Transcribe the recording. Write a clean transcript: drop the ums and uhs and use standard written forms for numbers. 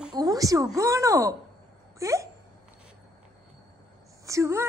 ഓ, സുഖമാണോ? സുഖമാണോ?